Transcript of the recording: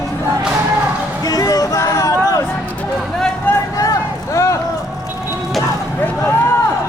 Kiko Matos!